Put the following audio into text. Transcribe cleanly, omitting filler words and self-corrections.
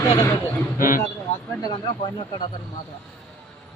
ಹಾಸ್ಪಿಟ್ಲಿಗೆ ಅಂದ್ರೆ ಫೈನ್ ಕಡಕರಿ ಮಾತ್ರ.